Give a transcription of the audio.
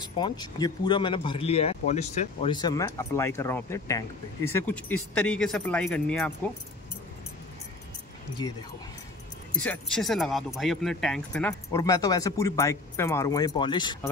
Sponge, ये पूरा मैंने भर लिया है पॉलिश से और इसे मैं अप्लाई कर रहा हूँ अपने टैंक पे। इसे कुछ इस तरीके से अप्लाई करनी है आपको, ये देखो, इसे अच्छे से लगा दो भाई अपने टैंक पे ना। और मैं तो वैसे पूरी बाइक पे मारूंगा ये पॉलिश।